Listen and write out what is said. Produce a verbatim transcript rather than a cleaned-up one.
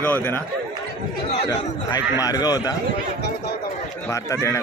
होते ना, तर हा एक मार्ग होता भारतात येण्याचा.